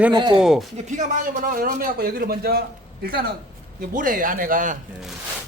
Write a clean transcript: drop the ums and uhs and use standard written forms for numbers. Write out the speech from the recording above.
해놓고. 네, 이제 비가 많이 오면 이러면 갖고 여기를 먼저 일단은 이 모래 안에가. 예.